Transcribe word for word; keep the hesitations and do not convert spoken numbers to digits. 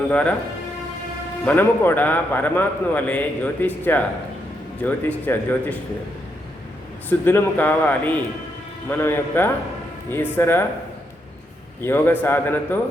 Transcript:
ద్వారా మనము కూడా పరమాత్మ వలె జ్యోతిష్చ జ్యోతిష్చ జ్యోతిష్ శుద్ధులము కావాలి. మన యొక్క ఈశ్వర యోగ సాధనతో.